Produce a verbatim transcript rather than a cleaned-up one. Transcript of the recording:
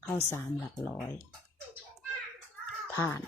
เข้าสามหลักร้อย ผ่าน